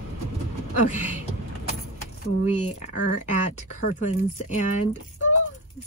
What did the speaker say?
Okay, we are at Kirkland's and oh,